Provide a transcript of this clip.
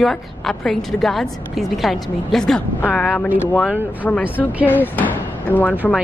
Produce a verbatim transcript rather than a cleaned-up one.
York, I pray to the gods. Please be kind to me. Let's go. All right, I'm gonna need one for my suitcase and one for my